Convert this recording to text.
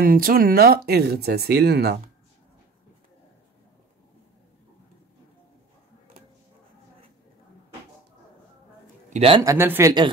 أنتن اغتسلن. إذن عندنا الفعل.